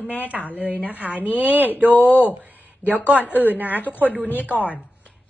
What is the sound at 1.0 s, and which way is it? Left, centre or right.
Speech, right.